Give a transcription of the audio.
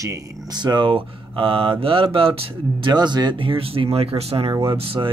So that about does it. Here's the Microcenter website.